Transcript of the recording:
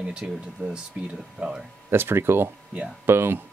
Magnitude to the speed of the propeller. That's pretty cool. Yeah. Boom.